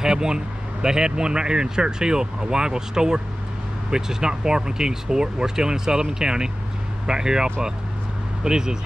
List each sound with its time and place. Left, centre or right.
0.0 s speech: centre
8.5 s speech: centre